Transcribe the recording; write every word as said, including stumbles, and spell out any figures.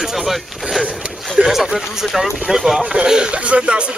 Travail. Ça fait douze quand même. Vous êtes dans.